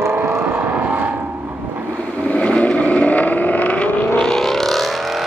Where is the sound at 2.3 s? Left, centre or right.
Left.